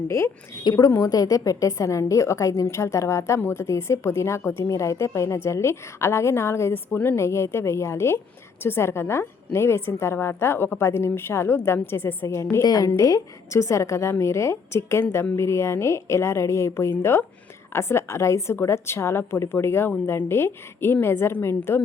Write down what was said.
ఇప్పుడు మూత అయితే పెట్టేస్తానండి. ఒక 5 నిమిషాల తర్వాత మూత తీసి పుదీనా కొత్తిమీర అయితే పైన జల్లి అలాగే 4-5 స్పూన్లు నెయ్యి అయితే వేయాలి. చూసారు కదా, నెయ్యి వేసిన తర్వాత ఒక 10 నిమిషాలు దమ్ చేసేసేయండి. అంతే అండి. చూసారు కదా మీరే, చికెన్ దమ్ బిర్యానీ ఎలా రెడీ అయిపోయిందో. అసలు రైస్ కూడా చాలా పొడి పొడిగా ఉందండి. ఈ మెజర్మెంట్తో.